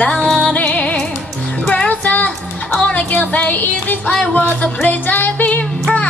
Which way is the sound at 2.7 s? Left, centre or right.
Left.